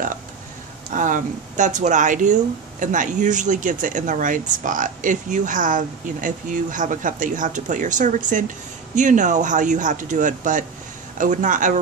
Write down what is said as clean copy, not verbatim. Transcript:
Up. That's what I do, and that usually gets it in the right spot. If you have, you know, if you have a cup that you have to put your cervix in, you know how you have to do it, but I would not ever